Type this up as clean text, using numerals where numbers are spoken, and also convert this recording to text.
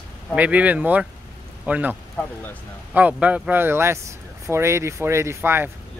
Maybe even more, or no? Probably less now. Oh, but probably less. Yeah. 480, 485.